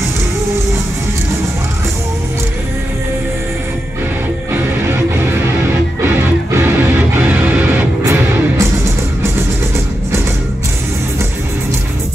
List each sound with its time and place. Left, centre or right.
7.2 s music: right
8.0 s music: right